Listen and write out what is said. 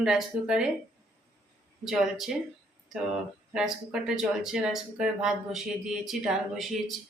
Rice কুকারে জ্বলছে, তো রাইস কুকারটা জ্বলছে, রাইস কুকারে ভাত বসিয়ে দিয়েছি, ডাল বসিয়েছি।